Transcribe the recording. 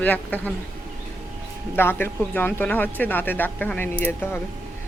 ডাক্তারখানা, দাঁতের খুব যন্ত্রণা হচ্ছে, দাঁতের ডাক্তারখানায় নিয়ে যেতে হবে।